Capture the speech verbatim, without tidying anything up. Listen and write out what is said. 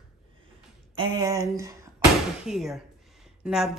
And over here. Now,